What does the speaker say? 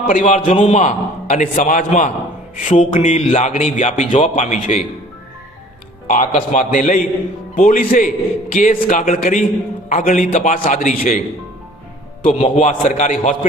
પરિવારજનોમાં અને સમાજમાં શોકની લાગણી વ્યાપી જવા પામી છે. આ અકસ્માતને લઈ પોલીસે કેસ કાગળ કરી આગળની તપાસ આદરી છે. તો મહુવા સરકારી હોસ્પિટલ.